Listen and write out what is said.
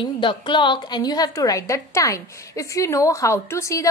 The clock and you have to write the time. If you know how to see the